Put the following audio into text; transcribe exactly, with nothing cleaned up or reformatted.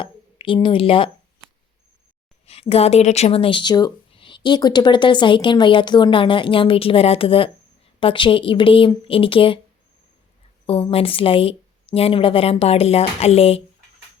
ഇന്നുമില്ല. ഗാഥയുടെ ക്ഷമ നശിച്ചു. ഈ കുറ്റപ്പെടുത്തൽ സഹിക്കാൻ വയ്യാത്തതുകൊണ്ടാണ് ഞാൻ വീട്ടിൽ വരാത്തത്. പക്ഷേ ഇവിടെയും എനിക്ക്. ഓ, മനസ്സിലായി. ഞാനിവിടെ വരാൻ പാടില്ല, അല്ലേ?